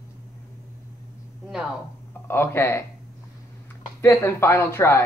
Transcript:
No. Okay. Fifth and final try.